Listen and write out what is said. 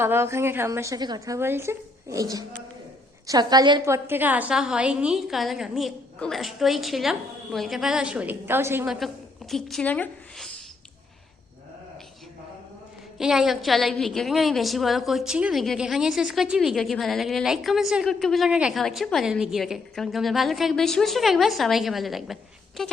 বাবা ওখানে ঠাম্মার সাথে কথা বলছে। এই যে সকালের পর থেকে আসা হয়নি, কারণ আমি একটু ব্যস্তই ছিলাম বলতে পারো, শরীরটাও সেই মতো ঠিক ছিল না। যাই হোক, চলো এই ভিডিওটা আমি বেশি বড় করছি না, ভিডিওটি এখানে শেষ করছি। ভিডিওটি ভালো লাগলে like, comment, share করতে ভুলো না। দেখা হচ্ছে পরের ভিডিওতে। তখন তোমরা ভালো থাকবে, সুস্থ থাকবে, সবাইকে ভালো লাগবে। টাটা।